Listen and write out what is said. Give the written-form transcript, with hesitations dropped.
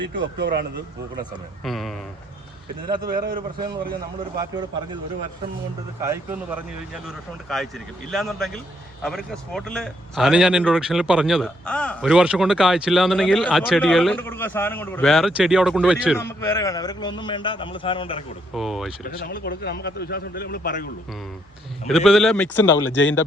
To ഒക്ടോബറാണ് ഇത് പൂക്കുന്ന സമയം. പിന്നെ ഇതിനകത്ത് വേറെ ഒരു പ്രശ്നം എന്ന് പറഞ്ഞാൽ, നമ്മളൊരു പാർട്ടിയോട് പറഞ്ഞത് ഒരു വർഷം കൊണ്ട് ഇത് കായ്ക്കുമെന്ന് പറഞ്ഞു കഴിഞ്ഞാൽ ഒരു വർഷം കൊണ്ട് കായ്ച്ചിരിക്കും. ഇല്ലാന്നുണ്ടെങ്കിൽ അവർക്ക് സ്പോട്ടിൽ. അതാണ് ഞാൻ ഇൻട്രൊഡക്ഷനിൽ പറഞ്ഞത്. ഒരു വർഷം കൊണ്ട് കായ്ച്ചില്ല എന്നുണ്ടെങ്കിൽ ആ ചെടികൾ കൊടുക്കുക, സാധനം കൊണ്ട് കൊടുക്കുക. വേറെ ചെടി അവിടെ കൊണ്ട് വെച്ച് തരും. നമുക്ക് വേറെ വേണം, അവർക്കൊന്നും വേണ്ട, നമ്മൾ സാധനം കൊണ്ട് ഇറക്കി കൊടുക്കും. ഓ, അത് ശരി. പക്ഷെ നമ്മൾ കൊടുക്കുക, നമുക്ക് അത്ര വിശ്വാസം ഉണ്ടെങ്കിൽ നമ്മൾ പറയുള്ളൂ. ഇതിപ്പോ ഇതിലെ മിക്സ് ഉണ്ടാവില്ല ജെയിന്റെ.